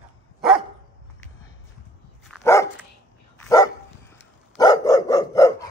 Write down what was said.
(no speech)